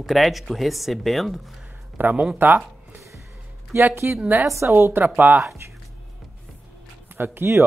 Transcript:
Crédito recebendo para montar. E aqui nessa outra parte, aqui, ó,